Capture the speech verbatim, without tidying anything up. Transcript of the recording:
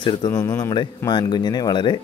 പരിസരത്തു നിന്ന് നമ്മുടെ മാൻകുഞ്ഞിനെ വളരെ.